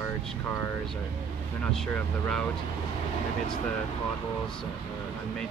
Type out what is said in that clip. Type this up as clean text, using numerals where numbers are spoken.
Large cars, or they're not sure of the route. Maybe it's the potholes or unmaintained.